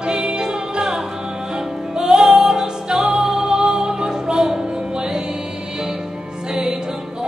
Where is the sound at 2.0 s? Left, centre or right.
Centre.